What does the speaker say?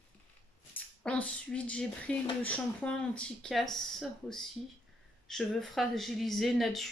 Ensuite, j'ai pris le shampoing anti-casse aussi. Cheveux fragilisés,